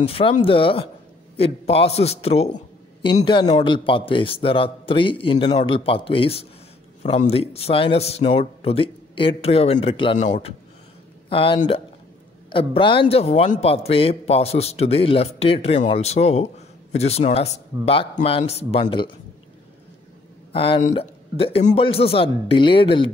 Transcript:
And from there, it passes through internodal pathways. There are three internodal pathways from the sinus node to the atrioventricular node. And a branch of one pathway passes to the left atrium also, which is known as Bachmann's bundle. And the impulses are delayed a